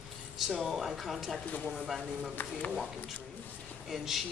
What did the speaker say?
So I contacted a woman by the name of Thea Walking Tree, and she